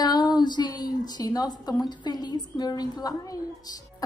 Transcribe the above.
Então, gente, nossa, tô muito feliz com meu ring light.